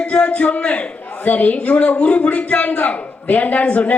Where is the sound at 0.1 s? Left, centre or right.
Left.